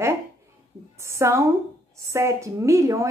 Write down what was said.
São 7 milhões.